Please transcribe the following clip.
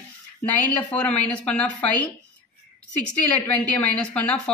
9ல் 4ஐ minus பண்ணால் 5, 60ல் 20ஐ minus பண்ணால்.